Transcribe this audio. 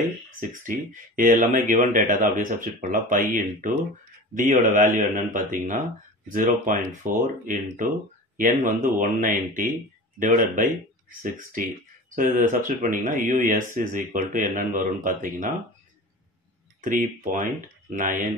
60. இது எல்லாமே given data தான், அப்படியே சப்ஸ்டியூட் பண்ணலாம். பை இன்ட்டு டியோட வேல்யூ என்னன்னு பார்த்தீங்கன்னா 0.4 இன்ட்டு என் வந்து 190 divided by 60. So இதை சப்ஸ்டியூட் பண்ணிங்கன்னா US is equal to என்னன்னு வரும்னு பார்த்தீங்கன்னா 3.9.